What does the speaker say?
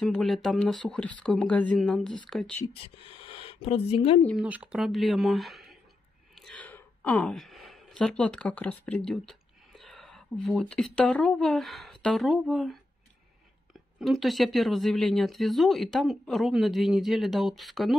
Тем более там на Сухаревской магазин надо заскочить. Правда, с деньгами немножко проблема. А, зарплата как раз придет. Вот. И второго, ну, то есть я первое заявление отвезу, и там ровно 2 недели до отпуска. Ну,